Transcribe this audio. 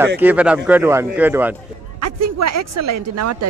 Keep it up. Good one, good one. I think we're excellent in our